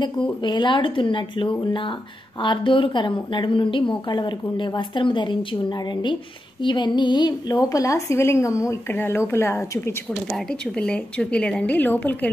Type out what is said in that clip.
కిందకు వేలాడుతున్నట్లు ఉన్న ఆర్దోరుకరము నడుము నుండి మోకాళ్ళ వరకు ఉండే వస్త్రము ధరించి ఉన్నాడండి. ఇవన్నీ లోపల శివలింగము ఇక్కడ లోపల చూపించకూడదు కాబట్టి చూపించలేదండి. లోపలికి.